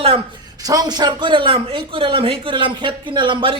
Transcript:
সংসার করেলাম, এই করেলাম, এই করেলাম, ক্ষেত কিনালাম, বাড়ি।